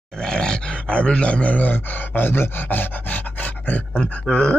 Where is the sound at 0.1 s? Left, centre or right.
Centre; by 3.8 s left.